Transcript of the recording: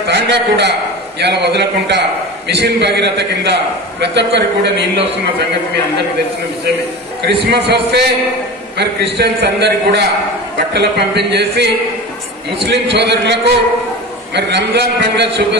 తాండా కూడా ఇలా వదలకుండా మిషన్ భగీరథ కింద ప్రతి ఒక్కరికి కూడా నీళ్లు వస్తున్న సంగతి మీ అందరికీ తెలిసిన విషయమే. క్రిస్మస్ వస్తే మరి క్రిస్టియన్స్ అందరికి కూడా బట్టలు పంపించేసి ముస్లిం సోదరులకు మరి రంజాన్ పండుగ శుభ.